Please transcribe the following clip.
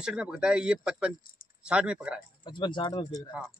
65 में पकता है, ये 55-60 में पक रहा है। 55-60 में बिक रहा है। हाँ।